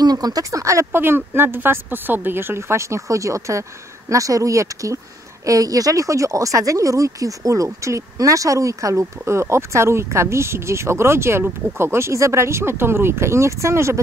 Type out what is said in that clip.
Innym kontekstem, ale powiem na dwa sposoby, jeżeli właśnie chodzi o te nasze rujeczki. Jeżeli chodzi o osadzenie rójki w ulu, czyli nasza rójka lub obca rójka wisi gdzieś w ogrodzie lub u kogoś i zebraliśmy tą rójkę i nie chcemy, żeby